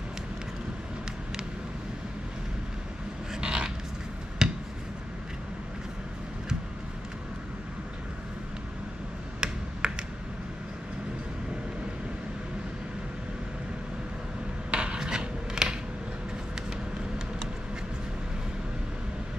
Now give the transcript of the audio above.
(no speech)